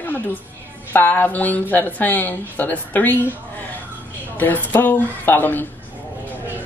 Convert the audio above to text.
I'm gonna do 5 wings at a time. So that's 3. That's 4. Follow me.